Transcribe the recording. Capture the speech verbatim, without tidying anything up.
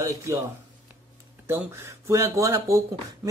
Olha aqui, ó. Então, foi agora há pouco.